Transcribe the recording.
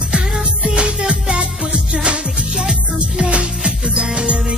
I don't see the bad boys trying to get some play, 'cause I love.